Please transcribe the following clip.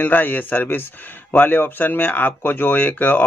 रहा है। ये सर्विस वाले ऑप्शन में आपको जो एक।